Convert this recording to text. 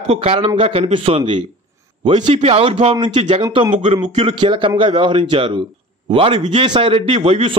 కారణంగా కనిపిస్తోంది. వైసీపీ ఆవిర్భావం నుంచి జగన్తో ముగ్గురు ముఖ్యులు కీలకంగా వ్యవహరించారు. వారు విజయసాయిరెడ్డి, వైవి.